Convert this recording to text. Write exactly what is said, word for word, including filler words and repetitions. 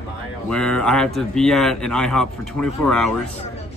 Where I have to be at an IHOP for twenty-four hours.